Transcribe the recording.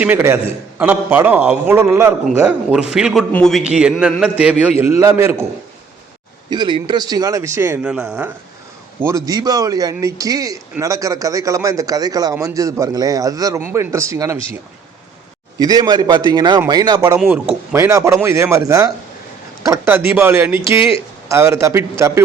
கிடையாது. ஆனால் படம் அவ்வளோ நல்லா இருக்குங்க. ஒரு ஃபீல் குட் மூவிக்கு என்னென்ன தேவையோ எல்லாமே இருக்கும். இதில் இன்ட்ரெஸ்டிங்கான விஷயம் என்னென்னா, ஒரு தீபாவளி அன்னைக்கு நடக்கிற கதைக்களமாக இந்த கதைக்களம் அமைஞ்சது பாருங்களேன், அதுதான் ரொம்ப இன்ட்ரெஸ்டிங்கான விஷயம். இதே மாதிரி பார்த்தீங்கன்னா மைனா படமும் இருக்கும். மைனா படமும் இதே மாதிரி தான். கரெக்டாக தீபாவளி அன்னைக்கு அவர் தப்பி தப்பி.